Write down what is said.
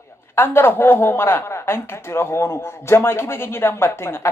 An ga ra hoho mara, an kitira honu. Jama ke be ga ɲi dan batten ŋa, a